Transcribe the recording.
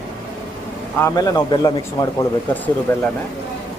ಆಮೇಲೆ ನಾವು ಬೆಲ್ಲ ಮಿಕ್ಸ್ ಮಾಡ್ಕೊಳ್ಬೇಕು, ಕರ್ಸಿರೋ ಬೆಲ್ಲನೇ.